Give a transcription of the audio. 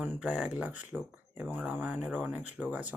প্রায় 1 লাখ শ্লোক এবং রামায়ণেরও অনেক শ্লোক আছে।